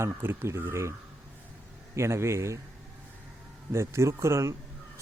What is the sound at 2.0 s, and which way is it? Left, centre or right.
Speech, right.